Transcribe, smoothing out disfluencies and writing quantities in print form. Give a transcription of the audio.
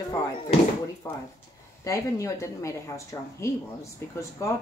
5, verse 45. David knew it didn't matter how strong he was because God